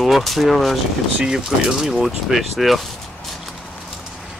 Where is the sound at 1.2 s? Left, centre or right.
Centre.